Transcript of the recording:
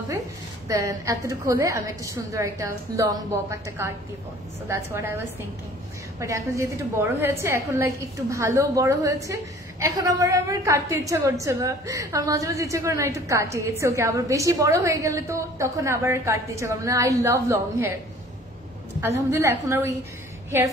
হবে, দেন এতটুকু হলে আমি একটা সুন্দর একটা লং বব একটা কাট দিব। So that's what I was thinking. But এখন যেহেতু একটু বড় হয়েছে, এখন লাইক একটু ভালো বড় হয়েছে, এখন আমার আবার কাটতে ইচ্ছা করছে না। আর মাঝে মাঝে ইচ্ছা করে না একটু কাটি, it's okay. আবার বেশি বড় হয়ে গেলে তো তখন আবার কাটতে ইচ্ছা করবে না। I love long hair. আলহামদুলিল্লাহ, এখন আর ওই হেয়ার।